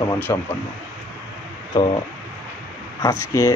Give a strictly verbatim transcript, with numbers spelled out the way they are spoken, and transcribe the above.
সম্পন্ন। তো আজকে।